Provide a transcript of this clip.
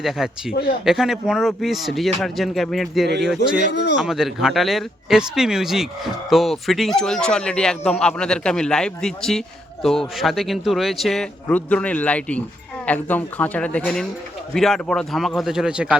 দেখাচ্ছি। এখানে 15 piece DJ surgeon cabinet দিয়ে রেডি হচ্ছে আমাদের ঘাটালের এসপি মিউজিক। তো ফিটিং চলছে অলরেডি, একদম আপনাদেরকে আমি লাইভ দিচ্ছি। তো সাথে কিন্তু রয়েছে রুদ্রনীল লাইটিং, একদম খাঁচাটা দেখে নিন, বিরাট বড় ধামাকা হতে চলেছে কাল।